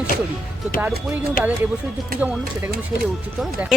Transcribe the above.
তো তার উপরেই কিন্তু তাদের এবছর যে পূজা মণ্ডপ সেটা কিন্তু সেজে উঠছে। চলো।